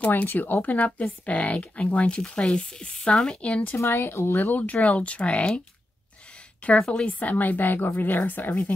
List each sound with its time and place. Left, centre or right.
0.0 s a woman's voice: left
3.7 s speech: left
4.5 s speech: left
6.9 s a woman's voice: centre
7.2 s a woman's voice: left